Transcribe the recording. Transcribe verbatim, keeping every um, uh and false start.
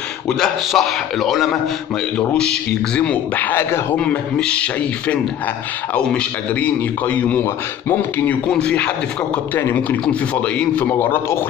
وده صح، العلماء ما يقدروش يجزموا بحاجة هم مش شايفينها أو مش قادرين يقيموها. ممكن يكون في حد في كوكب تاني، ممكن يكون في فضائيين في مجرات أخرى.